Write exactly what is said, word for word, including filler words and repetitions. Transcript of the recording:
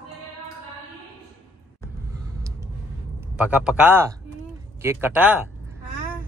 पका पका केक कटा। हाँ।